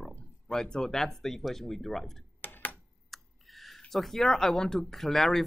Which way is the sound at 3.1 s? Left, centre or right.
Centre.